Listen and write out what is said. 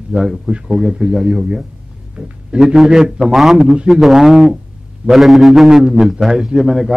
खुश्क हो गया, फिर जारी हो गया। ये चूँकि तमाम दूसरी दवाओं वाले मरीजों में भी मिलता है, इसलिए मैंने कहा।